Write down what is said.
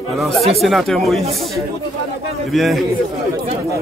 L'ancien sénateur Moïse. Ebyen.